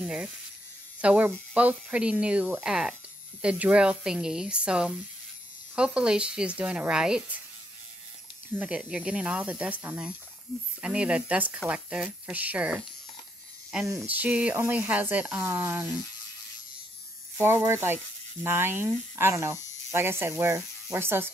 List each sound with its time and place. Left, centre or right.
0.0 s speech: centre
8.5 s speech: centre
15.4 s speech: right
17.4 s speech: right